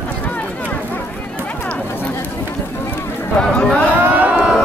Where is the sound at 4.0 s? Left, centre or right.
Right.